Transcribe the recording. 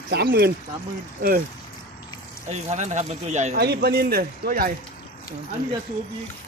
30,000 30,000 เออ ไอ้ทางนั้นนะครับมันตัวใหญ่ อันนี้ปลานินเลยตัวใหญ่ อันนี้จะสูบอีก